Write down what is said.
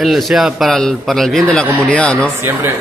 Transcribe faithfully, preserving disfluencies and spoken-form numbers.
Sea para el, para el bien de la comunidad, ¿no? Siempre.